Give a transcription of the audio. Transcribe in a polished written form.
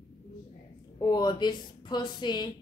Or this person.